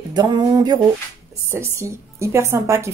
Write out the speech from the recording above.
Dans mon bureau, celle-ci, hyper sympa, qui